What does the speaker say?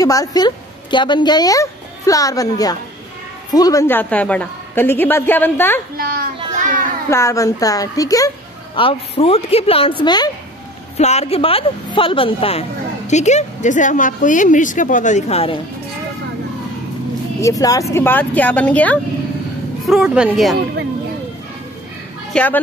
के बाद फिर क्या बन गया? ये फ्लावर बन गया, फूल बन जाता है बड़ा। कली के बाद क्या बनता है? फ्लावर बनता है, ठीक है। अब फ्रूट के प्लांट्स में फ्लावर के बाद फल बनता है, ठीक है। जैसे हम आपको ये मिर्च का पौधा दिखा रहे हैं, ये फ्लावर्स के बाद क्या बन गया? फ्रूट बन गया। क्या बना?